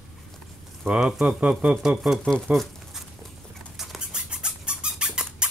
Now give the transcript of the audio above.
Hop, hop, hop, hop, hop, hop, hop, hop.